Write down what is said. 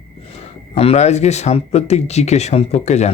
আমরা আজকে সাম্প্রতিক জিকে সম্পর্কে জানব।